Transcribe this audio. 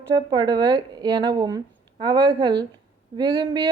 போற்றப்படுவர் எனவும் அவர்கள் விரும்பிய.